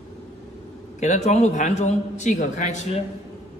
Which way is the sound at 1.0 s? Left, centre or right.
Left.